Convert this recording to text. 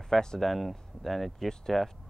Faster than it used to have.